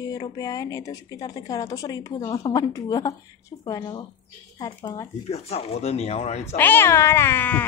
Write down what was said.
Dirupiahin itu sekitar 300.000 teman-teman dua. Subhanallah, hard banget. 你不要照我的鸟了，你照。没有啦。